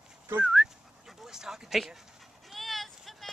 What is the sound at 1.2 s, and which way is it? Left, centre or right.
Speech, centre.